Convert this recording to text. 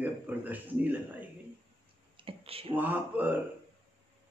प्रदर्शनी लगाई गई। अच्छा। वहाँ पर।